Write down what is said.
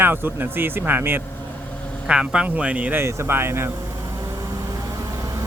าวสุดนั่น45 เมตร ข้ามฟังห้วยนี่ได้สบายนะครับ